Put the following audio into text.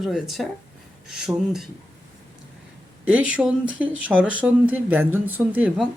রয়েছে সন্ধি। এই সন্ধি স্বরসন্ধি, ব্যঞ্জন সন্ধি এবং